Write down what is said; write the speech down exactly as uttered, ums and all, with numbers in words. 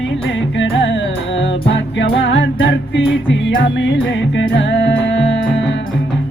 लेकर, भाग्यवान धरतीची आम्ही लेकर.